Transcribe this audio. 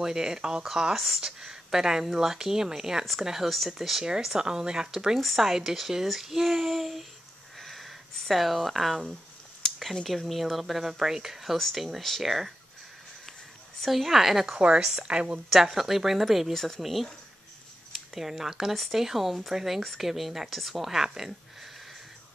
Avoid it at all cost, but I'm lucky and my aunt's going to host it this year, so I only have to bring side dishes. Yay! So, kind of give me a little bit of a break hosting this year. So yeah, and of course, I will definitely bring the babies with me. They are not going to stay home for Thanksgiving. That just won't happen.